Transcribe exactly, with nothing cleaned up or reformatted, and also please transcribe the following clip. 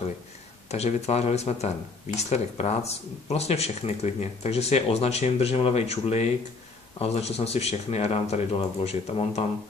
Takže vytvářeli jsme ten výsledek prác, vlastně všechny klidně. Takže si je označím, držím levý čudlík a označil jsem si všechny a dám tady dole vložit. A mám tam.